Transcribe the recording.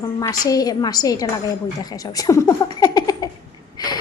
মাসে মাসে এটা লাগাই বই থাকে সবসময়।